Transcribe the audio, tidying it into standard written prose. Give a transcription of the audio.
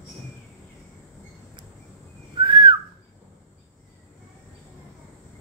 (no speech)